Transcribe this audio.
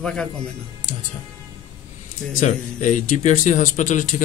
বাঁকা কমে না। আচ্ছা স্যার, এই ডিপিআরসি হাসপাতালের ঠিকানা।